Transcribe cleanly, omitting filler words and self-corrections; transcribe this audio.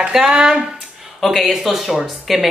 Acá, ok, estos shorts que me